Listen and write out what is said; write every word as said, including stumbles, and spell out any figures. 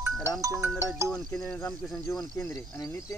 रामचंद्र जीवन केंद्रे आणि रामकृष्ण जीवन केंद्रे आणि नितीन.